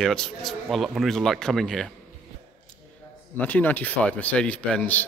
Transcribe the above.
Here, it's one reason I like coming here. 1995 Mercedes-Benz